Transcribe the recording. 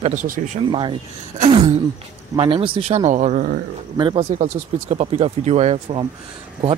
Pet Association. My name is Nishan और मेरे पास एक अल्सो स्पिट्ज का पपी का वीडियो आया फ्रॉम गुवाहाटी।